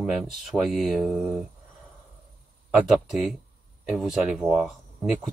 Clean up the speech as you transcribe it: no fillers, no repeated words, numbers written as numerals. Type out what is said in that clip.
Soyez adaptés et vous allez voir. N'écoutez